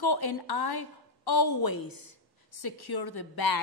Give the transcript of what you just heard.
And I always secure the bag.